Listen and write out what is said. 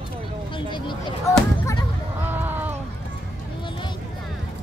完全に。